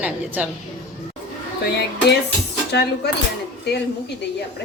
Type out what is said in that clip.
બનાવીએ. ચાલો, તો અહીંયા ગેસ ચાલુ કરી અને તેલ મૂકી દઈએ આપણે.